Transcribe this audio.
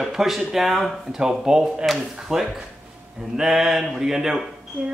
Push it down until both ends click, and then what are you gonna do?